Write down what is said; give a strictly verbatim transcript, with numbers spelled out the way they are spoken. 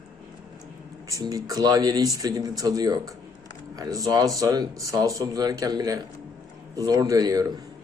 Çünkü klavyede hiçbir şekilde tadı yok. Hani sağa sola, sağa sola dönerken bile zor dönüyorum.